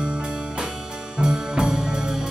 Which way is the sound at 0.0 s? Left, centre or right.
Right.